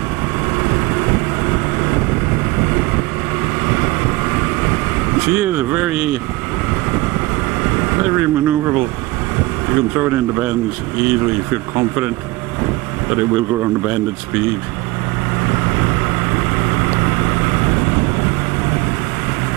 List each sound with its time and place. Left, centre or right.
0.6 s vehicle: right
3.6 s vehicle: right
9.7 s speech: right
13.1 s speech: right